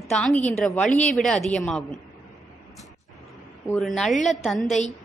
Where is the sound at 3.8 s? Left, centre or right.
Centre.